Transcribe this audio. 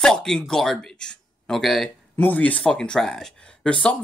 Fucking garbage. Okay? Movie is fucking trash. There's some